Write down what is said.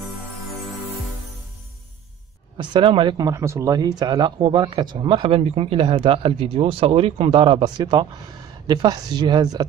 السلام عليكم ورحمة الله تعالى وبركاته. مرحبا بكم إلى هذا الفيديو. سأريكم دارة بسيطة لفحص جهاز.